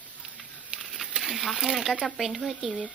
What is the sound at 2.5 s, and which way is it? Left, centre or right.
Speech, centre.